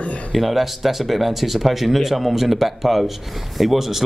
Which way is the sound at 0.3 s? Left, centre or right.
Centre.